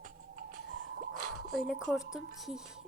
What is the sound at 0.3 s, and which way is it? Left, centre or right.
Music, right.